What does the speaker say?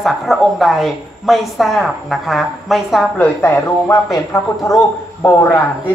ษัตริย์พระองค์ใดไม่ทราบนะคะไม่ทราบเลยแต่รู้ว่าเป็นพระพุทธรูปโบราณที่